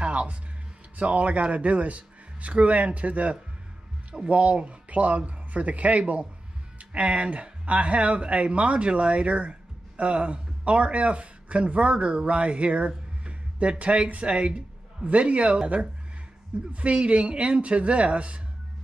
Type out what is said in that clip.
House. So all I got to do is screw into the wall plug for the cable, and I have a modulator RF converter right here that takes a video feeding into this.